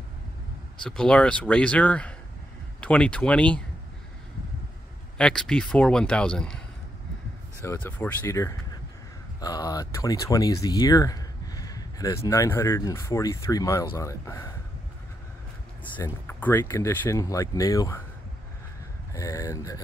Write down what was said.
It's a Polaris RZR 2020 XP4 1000. So it's a four-seater. 2020 is the year. It has 943 miles on it. It's in great condition, like new. And